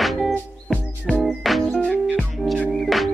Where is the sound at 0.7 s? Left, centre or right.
Left.